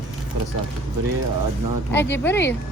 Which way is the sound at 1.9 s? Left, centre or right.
Centre.